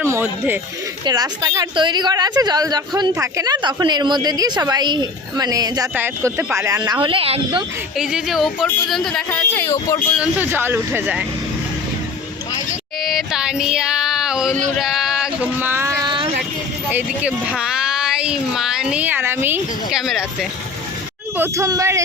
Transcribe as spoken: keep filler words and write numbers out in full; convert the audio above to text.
মধ্যে রাস্তাঘাট তৈরি করা আছে, জল যখন থাকে না তখন এর মধ্যে দিয়ে সবাই মানে যাতায়াত করতে পারে, আর না হলে একদম এই যে যে ওপর পর্যন্ত দেখা যাচ্ছে, এই ওপর পর্যন্ত জল উঠে যায়। তানিয়া, অনুরাগ, মা, এদিকে ভাই, মানি আর আমি ক্যামেরাতে। প্রথমবার।